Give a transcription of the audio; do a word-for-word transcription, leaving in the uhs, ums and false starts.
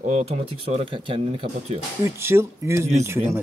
O otomatik sonra ka- kendini kapatıyor. üç yıl yüz bin yüz bin. Kilometre.